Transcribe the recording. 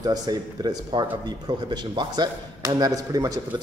It does say that it's part of the Prohibition box set, and that is pretty much it for the